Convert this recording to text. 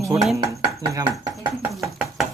สดนี่ครับ